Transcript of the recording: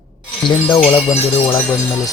ಇಲ್ಲಿಂದ ಒಳಗೆ ಬಂದಿರಿ. ಒಳಗೆ ಬಂದ್ಮೇಲೆ.